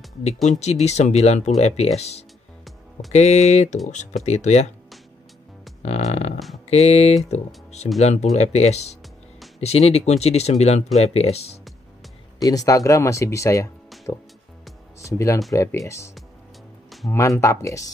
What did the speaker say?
Dikunci di 90 fps. Oke, tuh seperti itu ya. Nah, oke, tuh 90 fps. Di sini dikunci di 90 fps. Di Instagram masih bisa ya. Tuh 90 fps. Mantap guys.